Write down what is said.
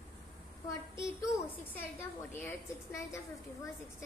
42, 6 8 48, 6 9 54, 6.